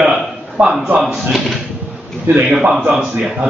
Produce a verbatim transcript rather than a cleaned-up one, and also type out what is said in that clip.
棒状磁铁，就等于一个棒状磁铁。啊。